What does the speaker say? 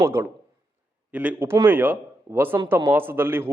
ಮಗಳು. ಇಲ್ಲಿ ಉಪಮೇಯ ವಸಂತ ಮಾಸದಲ್ಲಿ.